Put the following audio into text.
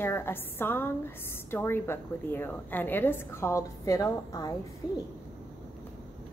A song storybook with you, and it is called Fiddle I Fee.